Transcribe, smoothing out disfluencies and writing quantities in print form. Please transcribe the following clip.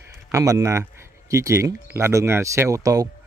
Mình di chuyển là đường xe ô tô.